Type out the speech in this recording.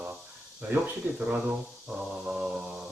욕실이 들어와도.